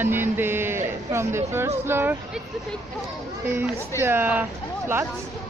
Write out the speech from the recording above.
And from the first floor is the flats.